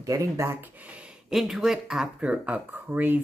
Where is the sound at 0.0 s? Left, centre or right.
Right.